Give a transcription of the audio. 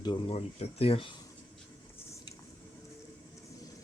До 0,5.